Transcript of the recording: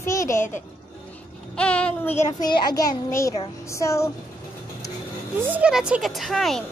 Feed it, and we're gonna feed it again later. So this is gonna take a time.